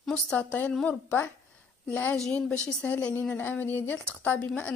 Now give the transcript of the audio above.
مستطيل مربع العجين باش يسهل علينا العملية ديال التقطاع، بما.